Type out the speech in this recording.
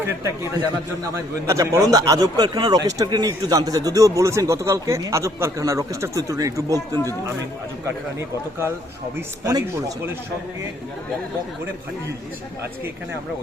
সিক্রেটটা কি এটা জানার জন্য আমার গোয়েন্দা। আচ্ছা পরমদা, আজব কারখানা রকেস্টারকে নিয়ে একটু জানতে চাই, যদিও বলেছেন গতকালকে আজব কারখানা রকেস্টার চরিত্র নিয়ে একটু বলতেন যদি। আমি আজব কারখানা নিয়ে গতকাল সবিস্তারে অনেক বলেছেন। সকলের সঙ্গে বক বক করে ফাটিয়ে দিয়েছি। আজকে এখানে আমরা।